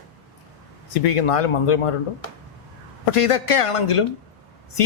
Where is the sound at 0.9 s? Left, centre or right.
Left.